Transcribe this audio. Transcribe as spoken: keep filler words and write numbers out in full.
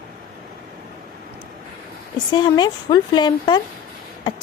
इसे हमें full flame पर।